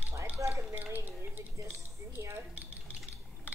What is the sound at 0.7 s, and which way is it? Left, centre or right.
Speech, right.